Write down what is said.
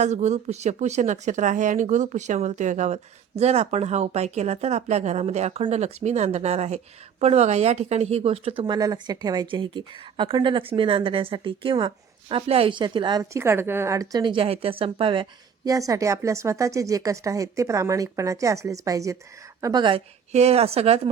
आज गुरुपुष्य पुष्य नक्षत्र आहे आणि गुरुपुष्यामृत योगावर जर आपण हा उपाय केला तर आपल्या घरामध्ये अखंड लक्ष्मी नांदणार आहे. पण बघा, या ठिकाणी ही गोष्ट तुम्हाला लक्षात ठेवायची आहे की अखंड लक्ष्मी नांदण्यासाठी किंवा आपल्या आयुष्यातील आर्थिक अडचणी ज्या आहेत त्या संपाव्या यासाठी आपल्या स्वतःचे जे कष्ट आहेत ते प्रामाणिकपणाचे असलेच पाहिजेत. बघा, हे सगळ्यात.